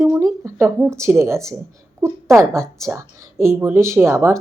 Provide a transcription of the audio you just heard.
দিদিমণি, একটা হুক ছিঁড়ে গেছে। কুত্তার বাচ্চা। এই বলে সে আবার।